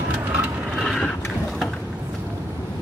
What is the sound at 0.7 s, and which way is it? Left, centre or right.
Vehicle, centre.